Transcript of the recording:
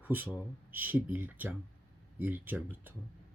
후서 11장 1절부터.